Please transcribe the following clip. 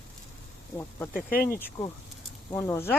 От, потихенечку воно жариться.